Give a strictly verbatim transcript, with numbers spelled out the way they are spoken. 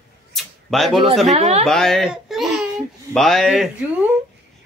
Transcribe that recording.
Bye बोलो सभी को, बाय बाय।